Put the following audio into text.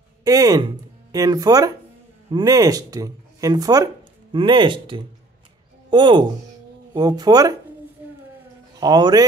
N, N for nest, N for nest. O, O for orange.